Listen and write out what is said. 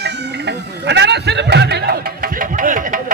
அண்ணா, சிரிப்புடாதே, சிரிப்புடாதே.